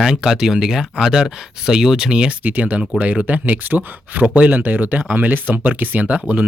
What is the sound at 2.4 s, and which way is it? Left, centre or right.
Speech, right.